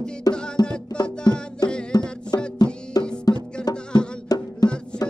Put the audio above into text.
تانت بدن لرچ تیس بدگردان لرچ.